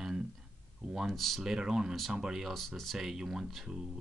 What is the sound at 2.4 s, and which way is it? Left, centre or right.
Speech, centre.